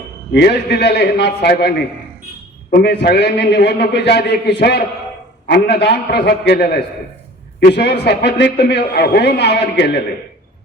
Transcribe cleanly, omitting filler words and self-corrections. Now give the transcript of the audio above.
यश दिलेलं आहे नाथ साहेबांनी. तुम्ही सगळ्यांनी निवडणुकीच्या आधी किशोर अन्नदान प्रसाद केलेला असतो, किशोर सपत्नीक तुम्ही होम आवाहन केलेलं आहे.